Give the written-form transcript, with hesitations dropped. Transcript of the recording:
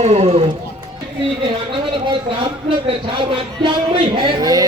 สี่เคหะนคร3ตั้งแต่เช้ามายังไม่แพ้ใครเลย